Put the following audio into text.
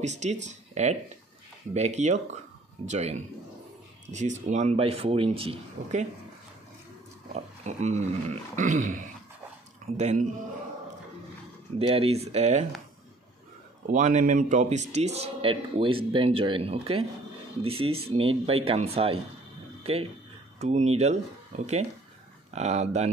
Stitch at back yoke join. This is 1 by 4 inch. Okay, then there is a 1 mm top stitch at waistband join. Okay, this is made by Kansai. Okay, 2 needle. Okay, the